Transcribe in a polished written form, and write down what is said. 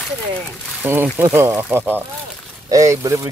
Today. Hey, but if we